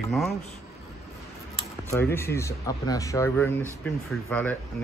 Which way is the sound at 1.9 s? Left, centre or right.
Centre.